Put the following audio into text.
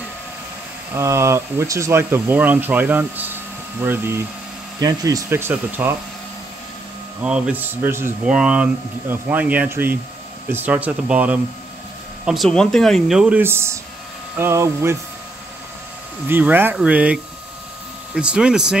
Which is like the Voron Trident, where the gantry is fixed at the top. This versus Voron flying gantry, it starts at the bottom. So one thing I notice with the RatRig, it's doing the same.